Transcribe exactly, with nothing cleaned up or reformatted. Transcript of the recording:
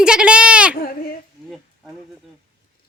त्यांच्याकडे. आणि देतो.